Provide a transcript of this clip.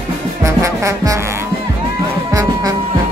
(no speech)